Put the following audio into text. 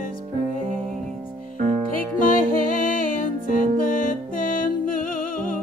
Praise. Take my hands and let them move.